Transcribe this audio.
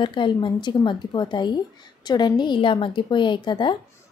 కాకరకాయలు మంచిగా మగ్గిపోతాయి. చూడండి, ఇలా మగ్గిపోయాయి కదా.